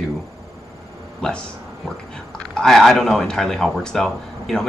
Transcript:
Do less work. I don't know entirely how it works though. You know,